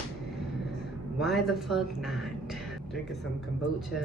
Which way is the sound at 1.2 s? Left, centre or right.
Centre.